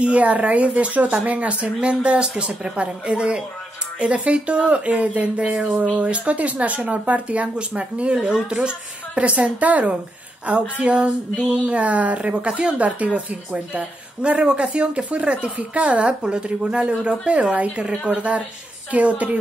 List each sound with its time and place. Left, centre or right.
0.0 s speech: right
5.4 s speech: centre
5.7 s a woman's voice: right
12.2 s a woman's voice: right